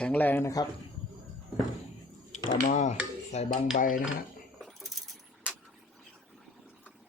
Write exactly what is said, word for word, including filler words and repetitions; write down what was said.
ข็งแรงนะครับ ต่อมาใส่บางใบนะฮะ